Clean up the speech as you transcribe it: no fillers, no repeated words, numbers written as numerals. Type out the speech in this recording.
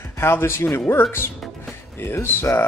How this unit works is